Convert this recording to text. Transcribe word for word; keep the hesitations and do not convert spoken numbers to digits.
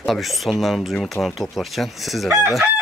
Tabii soğanlarımızı, yumurtalarını toplarken sizlerle de.